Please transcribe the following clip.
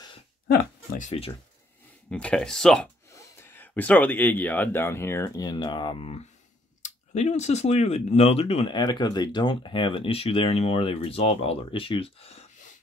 Yeah, nice feature. Okay, so we start with the Agiad down here in, are they doing Sicily? No, they're doing Attica. They don't have an issue there anymore. They've resolved all their issues.